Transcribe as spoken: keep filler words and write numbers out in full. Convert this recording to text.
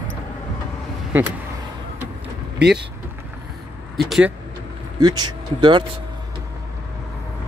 bir, iki, üç, dört.